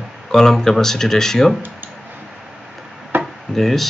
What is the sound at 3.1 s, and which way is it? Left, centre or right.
Chop, right.